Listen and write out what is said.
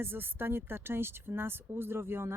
Zostanie ta część w nas uzdrowiona.